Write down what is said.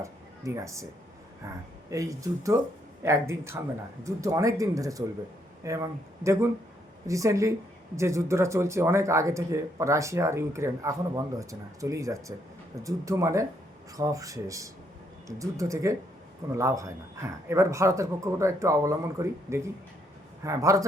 দিন আসছে। হ্যাঁ, এই যুদ্ধ একদিন থামবে না, যুদ্ধ অনেক দিন ধরে চলবে। এবং দেখুন, রিসেন্টলি যে যুদ্ধটা চলছে অনেক আগে থেকে রাশিয়া আর ইউক্রেন, এখনও বন্ধ হচ্ছে না, চলেই যাচ্ছে। যুদ্ধ মানে সব শেষ, যুদ্ধ থেকে কোনো লাভ হয় না। হ্যাঁ, এবার ভারতের পক্ষটা একটু অবলম্বন করি, দেখি। হ্যাঁ, ভারতের।